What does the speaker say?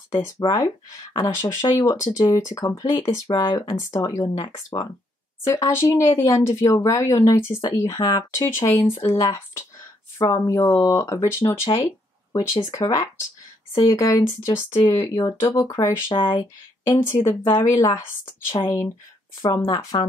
this row, and I shall show you what to do to complete this row and start your next one. So as you near the end of your row, you'll notice that you have 2 chains left from your original chain, which is correct. So you're going to just do your double crochet into the very last chain from that